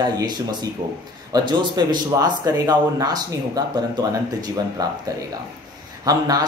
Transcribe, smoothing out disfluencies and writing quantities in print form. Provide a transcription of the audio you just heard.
यीशु मसीह को, और जो उस पर विश्वास करेगा वो नाश नहीं होगा परंतु अनंत जीवन प्राप्त करेगा। हम नाश।